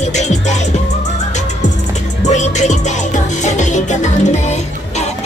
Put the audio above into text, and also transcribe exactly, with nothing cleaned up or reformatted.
Bring it back. Bring it, bring it back. 깜짝이가 넌.